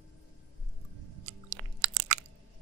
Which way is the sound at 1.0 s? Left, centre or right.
Right.